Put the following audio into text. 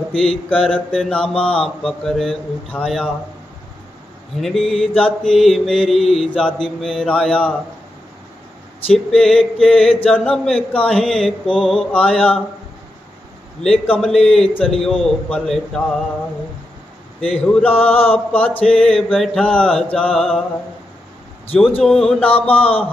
भक्ति करत नामा पकड़ उठाया, हिणड़ी जाति मेरी जाति में राया। छिपे के जन्म काहे को आया, ले कमले चलियो पलटाए। देहुरा पाछे बैठा जाए, जो जो नामा।